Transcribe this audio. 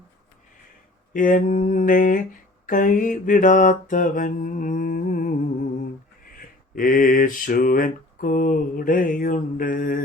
എന്നെ കൈവിടാത്തവൻ യേശുവൻ കൂടെയുണ്ട്.